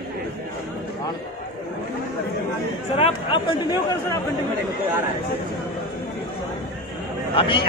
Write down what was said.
Sir आप continue करो sir, आप कंटिन्यू। अभी।